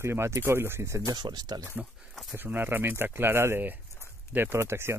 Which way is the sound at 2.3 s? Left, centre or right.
Right.